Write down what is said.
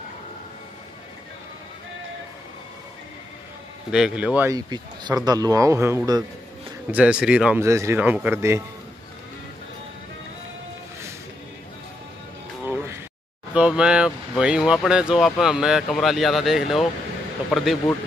देख लो भाई, श्रद्धालु आओ हैं उड़े, जय श्री राम जय श्री राम कर दे। तो मैं वहीं हूँ अपने जो अपन हमने कमरा लिया था, देख लो। तो प्रदीप बूट।